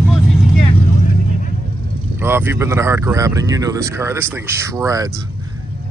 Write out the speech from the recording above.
Well, if you've been to the Hardcore Happening, you know this car. This thing shreds.